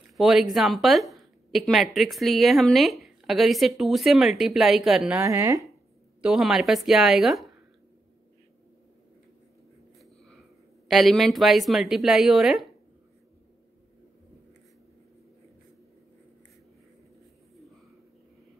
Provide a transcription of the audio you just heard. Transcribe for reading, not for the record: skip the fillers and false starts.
For example एक matrix ली है हमने, अगर इसे 2 से मल्टीप्लाई करना है तो हमारे पास क्या आएगा, element wise multiply हो रहा है।